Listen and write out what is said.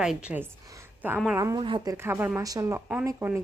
Fried rice. তো আমার আম্মুর হাতের খাবার মাশাআল্লাহ অনেক অনেক।